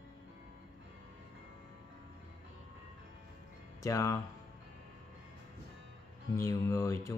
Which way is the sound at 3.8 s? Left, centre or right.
Centre.